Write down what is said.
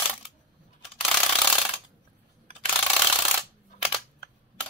(no speech)